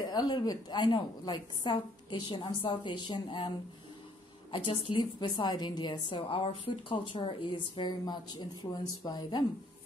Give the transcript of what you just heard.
A little bit, I know, like South Asian, I'm South Asian and I just live beside India, so our food culture is very much influenced by them.